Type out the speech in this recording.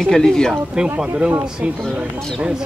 Que aliviar. Tem um padrão assim para referência?